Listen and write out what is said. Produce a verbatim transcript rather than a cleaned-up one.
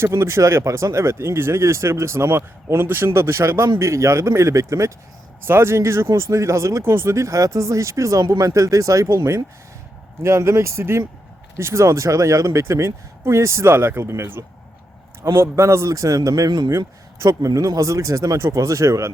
Çapında bir şeyler yaparsan evet, İngilizceni geliştirebilirsin ama onun dışında dışarıdan bir yardım eli beklemek sadece İngilizce konusunda değil, hazırlık konusunda değil, hayatınızda hiçbir zaman bu mentaliteye sahip olmayın. Yani demek istediğim, hiçbir zaman dışarıdan yardım beklemeyin. Bu yine sizle alakalı bir mevzu. Ama ben hazırlık senemden memnun muyum? Çok memnunum. Hazırlık senesinde ben çok fazla şey öğrendim.